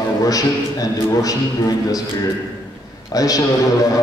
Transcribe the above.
Worship and devotion during this period. Aisha.